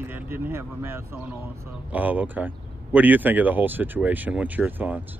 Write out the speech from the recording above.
That didn't have a mask on also. Oh, okay. What do you think of the whole situation? What's your thoughts?